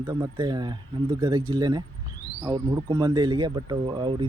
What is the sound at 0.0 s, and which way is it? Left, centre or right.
A man's voice, centre.